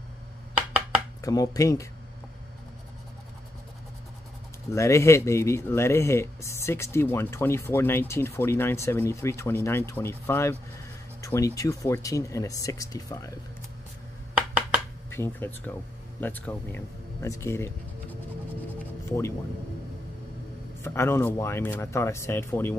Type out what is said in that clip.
Come on, pink. Let it hit, baby. Let it hit. 61, 24, 19, 49, 73, 29, 25, 22, 14, and a 65. Pink, let's go. Let's go, man. Let's get it. 41. I don't know why, man. I thought I said 41.